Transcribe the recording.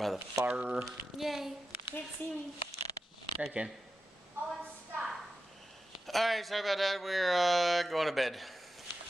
By the fire. Yay. Can't see me. I can. Oh, it's stuck. Alright, sorry about that. We're going to bed.